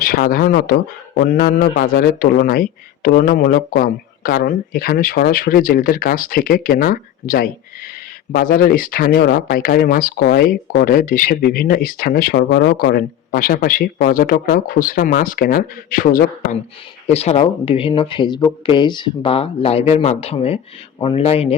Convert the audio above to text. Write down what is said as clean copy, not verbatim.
সাধারণত অন্যান্য বাজারের তুলনায় তুলনামূলক কম, কারণ এখানে সরাসরি জেলেদের কাছ থেকে কেনা যায়। বাজারের স্থানীয়রা পাইকারি মাছ ক্রয় করে দেশের বিভিন্ন স্থানে সরবরাহ করেন। পাশাপাশি পর্যটকরাও খুচরা মাছ কেনার সুযোগ পান। এছাড়াও বিভিন্ন ফেসবুক পেজ বা লাইভের মাধ্যমে অনলাইনে।